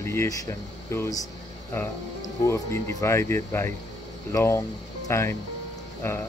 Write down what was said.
Those who have been divided by long time.